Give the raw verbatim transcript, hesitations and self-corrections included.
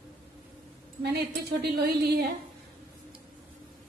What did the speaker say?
मैंने इतनी छोटी लोई ली है।